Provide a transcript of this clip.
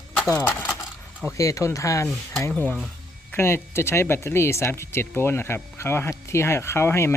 ก็ โอเคทนทานหายห่วง ข้างในจะใช้แบตเตอรี่ 3.7 โวลต์นะครับเขาให้ม